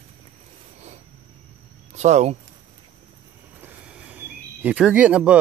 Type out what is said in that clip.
So, if you're getting a